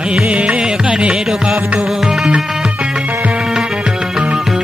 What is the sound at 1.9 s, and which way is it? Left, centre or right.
Music, centre.